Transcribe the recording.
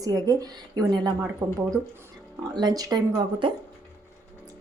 ಈಸಿಯಾಗಿ ಇವನ್ನೆಲ್ಲ ಮಾಡ್ಕೊಬೋದು. ಲಂಚ್ ಟೈಮ್ಗೂ ಆಗುತ್ತೆ.